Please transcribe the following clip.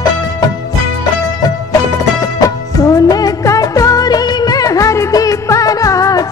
सोने कटोरी में हरदी परास।